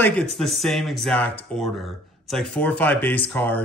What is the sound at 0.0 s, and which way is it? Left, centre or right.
Speech, centre.